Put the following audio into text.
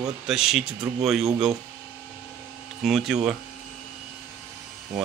Вот тащить в другой угол, ткнуть его.